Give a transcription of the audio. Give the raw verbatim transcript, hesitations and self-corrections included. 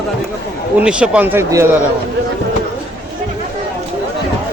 উনিশশো পঞ্চাশ দুই হাজার এমন।